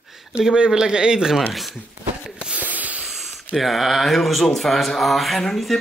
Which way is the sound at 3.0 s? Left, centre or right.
Centre.